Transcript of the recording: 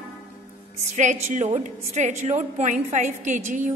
Stretch load 0.5 kg.